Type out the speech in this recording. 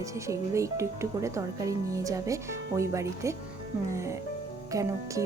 সেগুলো একটু একটু করে তরকারি নিয়ে যাবে ওই বাড়িতে। কেন কি।